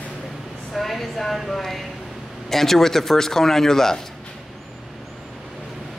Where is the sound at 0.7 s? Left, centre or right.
Centre.